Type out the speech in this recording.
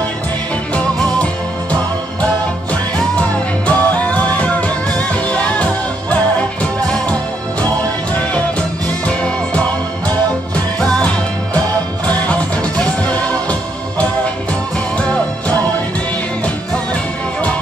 Come on.